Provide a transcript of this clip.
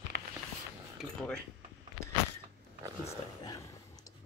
Good boy. You stay there.